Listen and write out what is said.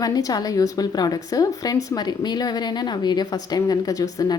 ఇవన్నీ చాలా useful products. Friends, మరి మీలో ఎవరైనా నా video first time కనుక చూస్తున్నట్టు